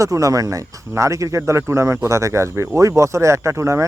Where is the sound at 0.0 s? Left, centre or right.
Right.